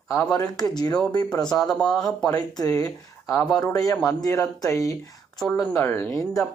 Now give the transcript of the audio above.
அவருக்கு ஜிலேபி பிரசாதமாக படைத்து அவருடைய மந்திரத்தை சொல்லுங்கள். இந்த